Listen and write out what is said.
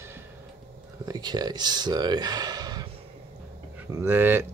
Okay, so from there